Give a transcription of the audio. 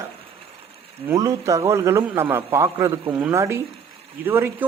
முழு தகவல்களும் நம்ம பார்க்குறதுக்கு முன்னாடி இதுவரைக்கும்.